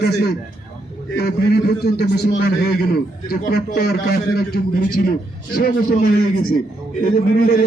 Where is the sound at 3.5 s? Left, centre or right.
Left.